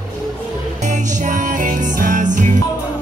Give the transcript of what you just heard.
Deixarem sozinho.